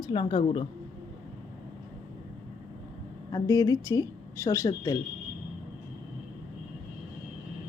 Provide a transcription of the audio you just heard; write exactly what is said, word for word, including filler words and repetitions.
লঙ্কা গুঁড়ো, আর দিয়ে দিচ্ছি সর্ষের তেল।